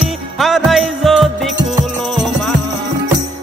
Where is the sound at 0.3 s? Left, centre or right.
Centre.